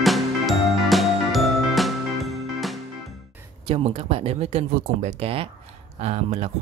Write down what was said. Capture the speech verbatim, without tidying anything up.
Chào mừng các bạn đến với kênh Vui Cùng Bè Cá. À, mình là.